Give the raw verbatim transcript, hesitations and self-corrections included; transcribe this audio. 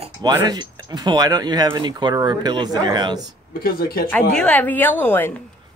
Why don't you? Why don't you have any corduroy pillows in your house? Because they catch fire. I do have a yellow one.